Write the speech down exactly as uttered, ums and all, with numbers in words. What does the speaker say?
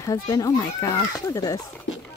Husband, oh my gosh, look at this.